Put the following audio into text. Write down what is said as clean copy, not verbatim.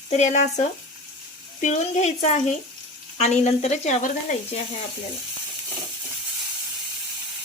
तर याला असं पिळून घ्यायचं आहे आणि नंतरच यावर घालायचे आहे आपल्याला.